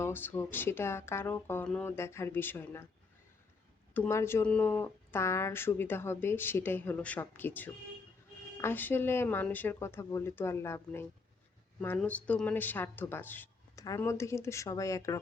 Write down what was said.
Loss হোক, সেটা কারো কোনো দেখার বিষয় না। তোমার জন্য তার সুবিধা হবে, সেটাই হলো সব কিছু। আসলে মানুষের কথা বলে তো আর লাভ নেই। মানুষ তো মানে স্বার্থবাজ, তার মধ্যে কিন্তু সবাই একরকম।